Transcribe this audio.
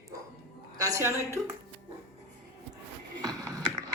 কাছে আনো একটু।